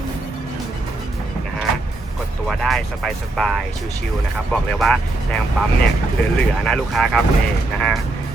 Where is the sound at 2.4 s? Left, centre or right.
Centre.